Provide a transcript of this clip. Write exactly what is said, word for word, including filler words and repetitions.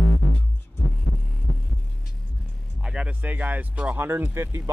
I gotta say, guys, for a hundred and fifty bucks,